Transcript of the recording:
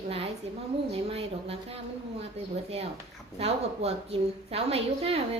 หลายสิมามุ่งให้ใหม่ดอกหลังคามันหัวไปเบิดแล้ว ครับผม เสากับปวกกินเสาใหม่อยู่ค่าแม่